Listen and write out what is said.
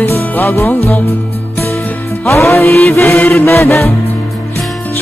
Vagonlar. Ay ver mənə.